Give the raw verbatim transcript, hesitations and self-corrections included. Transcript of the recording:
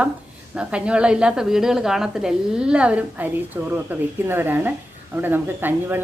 കഞ്ഞിവെള്ളം ഇല്ലാത്ത വീടുകൾ കാണത്തില്ല. എല്ലാവരും അരി ചോറും ഒക്കെ വെക്കുന്നവരാണ്. അതുകൊണ്ട് നമുക്ക് കഞ്ഞിവെള്ളം.